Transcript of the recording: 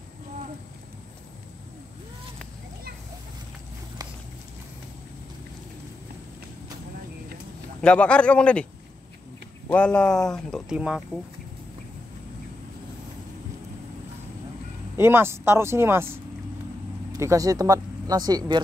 Nggak bakar kamu Dedi? Walah, untuk tim aku. Ini Mas, taruh sini Mas. Dikasih tempat nasi biar.